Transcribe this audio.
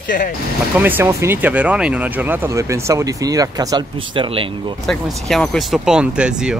Ok. Ma come siamo finiti a Verona in una giornata dove pensavo di finire a Casalpusterlengo? Sai come si chiama questo ponte, zio?